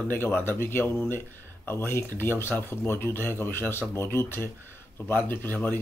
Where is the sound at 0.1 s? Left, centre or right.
Left.